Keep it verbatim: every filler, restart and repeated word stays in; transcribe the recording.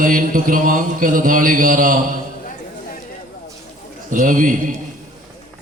ಎಂಟು ಕ್ರಮಾಂಕದ ದಾಳಿಗಾರ ರವಿ.